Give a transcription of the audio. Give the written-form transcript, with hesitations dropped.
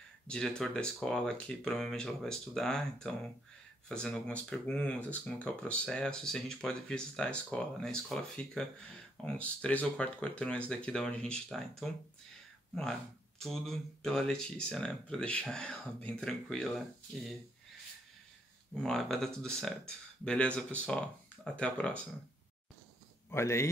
diretor da escola que provavelmente ela vai estudar, então fazendo algumas perguntas, como que é o processo, se a gente pode visitar a escola, né? A escola fica a uns 3 ou 4 quarteirões daqui da onde a gente está. Então, vamos lá, tudo pela Letícia, né? Para deixar ela bem tranquila e vamos lá, vai dar tudo certo. Beleza, pessoal? Até a próxima. Olha aí.